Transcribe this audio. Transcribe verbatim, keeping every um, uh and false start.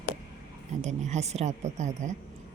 ಅದನ್ನು ಹಸ್ರಾಪಕ್ಕಾಗ.